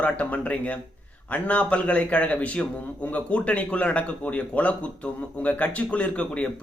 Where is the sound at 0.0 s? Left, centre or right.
Left.